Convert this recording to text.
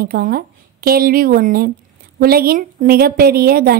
கேள்வி 1. உலகின் மிகப்பெரிய.